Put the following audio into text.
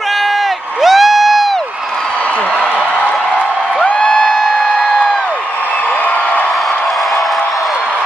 Great! Woo!